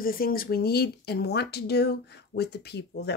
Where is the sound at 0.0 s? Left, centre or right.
Left.